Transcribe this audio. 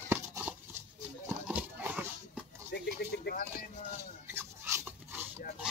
देख, देख, देख, देख, देख।